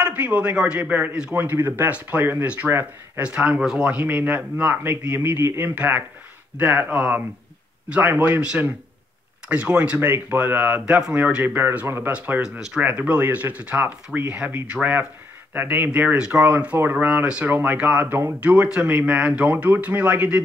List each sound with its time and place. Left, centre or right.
0.0 s speech: centre
9.5 s speech: centre
9.9 s speech: right; by 19.5 s centre
19.5 s speech: right